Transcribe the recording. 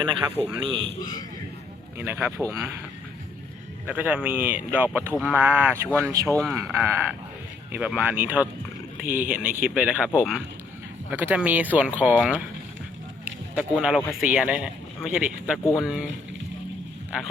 นะครับผมนี่ นี่นะครับผม แล้วก็จะมีดอกปทุมมาชวนชม มีประมาณนี้เท่าที่เห็นในคลิปเลยนะครับผม แล้วก็จะมีส่วนของ ตระกูลอะโลคาเซียด้วยนะไม่ใช่ดิตระกูล